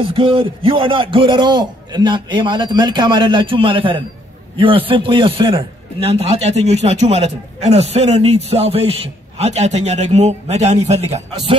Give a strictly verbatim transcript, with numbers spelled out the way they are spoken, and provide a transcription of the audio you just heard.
Good. You are not good at all. እና ይሄ ማለት መልካም አይደላችሁም ማለት አይደለም። You are simply a sinner. እናንተ ኃጢአተኞች ናችሁ ማለት ነው። And a sinner needs salvation. ኃጢአተኛ ደግሞ መዳን ይፈልጋል። A sinner.